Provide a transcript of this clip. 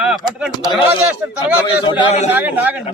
పట్టుకోండి. తర్వాత వేస్తాడు, తర్వాత వేస్తాడు. ఆగండి, ఆగండి, ఆగండి.